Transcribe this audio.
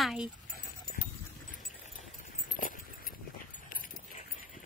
Bye.